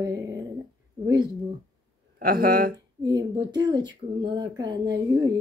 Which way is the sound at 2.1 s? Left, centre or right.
Right.